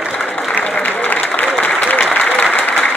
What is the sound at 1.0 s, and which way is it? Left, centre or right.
Applause, left.